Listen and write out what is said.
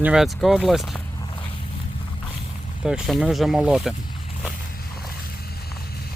Чернівецька область. Так що ми вже молотимо.